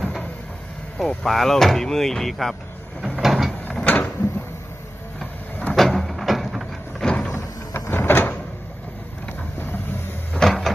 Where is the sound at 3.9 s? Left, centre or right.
Left.